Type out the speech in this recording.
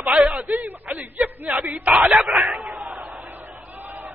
अजीम अली इब्न अबी तालिब रहेंगे।